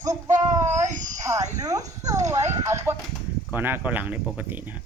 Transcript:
สบายถ่ายรูปสวยเอา กอหน้ากอหลังได้ปกตินะฮะ